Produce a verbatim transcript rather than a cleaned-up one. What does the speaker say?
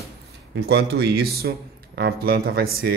Enquanto isso, a planta vai ser